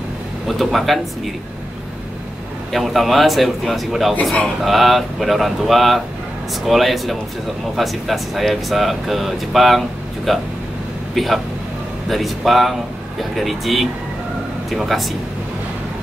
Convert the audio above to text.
Untuk makan sendiri. Yang pertama, saya berterima kasih kepada Allah SWT, kepada orang tua, sekolah yang sudah memfasilitasi saya bisa ke Jepang, juga pihak dari Jepang, pihak dari JIK. Terima kasih.